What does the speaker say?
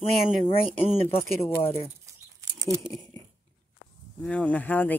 Landed right in the bucket of water. I don't know how they